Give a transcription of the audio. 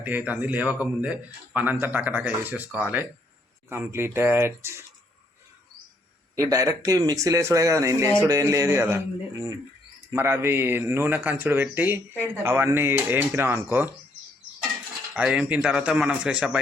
అవుతుంది. లేవకముందే పనంతా టకటక చేసేసుకోవాలి. కంప్లీటెడ్. ఈ డైరెక్ట్ మిక్సీలో వేసుడే కదా, నేను లేసుడు ఏం లేదు కదా. మరి అవి నూనె కంచుడు పెట్టి అవన్నీ ఏంపినాం అనుకో, అవి ఏంపిన తర్వాత మనం ఫ్రెష్ అప్.